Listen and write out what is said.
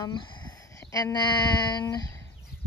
And then